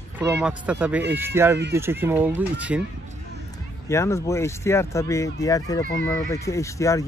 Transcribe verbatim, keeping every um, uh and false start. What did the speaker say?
Pro Max'ta tabii H D R video çekimi olduğu için, yalnız bu H D R tabii diğer telefonlardaki H D R.